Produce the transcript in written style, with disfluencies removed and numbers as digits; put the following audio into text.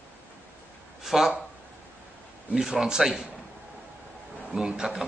Fa ny Frantsay no nitantana.